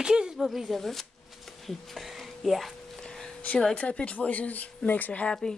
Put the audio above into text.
Cutest puppies ever. Yeah. She likes high-pitched voices, makes her happy.